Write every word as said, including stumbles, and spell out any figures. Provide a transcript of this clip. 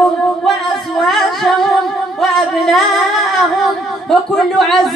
وأزواجهم وأبناءهم وكل عزيز.